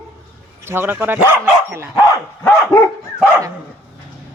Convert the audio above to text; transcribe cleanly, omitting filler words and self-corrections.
ঝগড়া করাটা ওনার খেলা। দেখো।